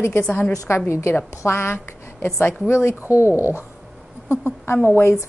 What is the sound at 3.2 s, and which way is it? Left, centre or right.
Speech, left.